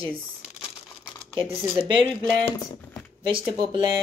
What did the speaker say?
Okay, this is a berry blend, vegetable blend.